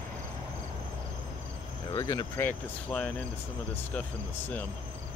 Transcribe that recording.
Yeah, we're going to practice flying into some of this stuff in the sim.